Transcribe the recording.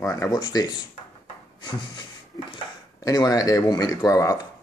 Right, now watch this. Anyone out there want me to grow up?